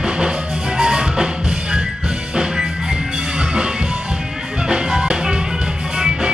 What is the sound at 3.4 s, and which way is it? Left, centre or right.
Music, centre.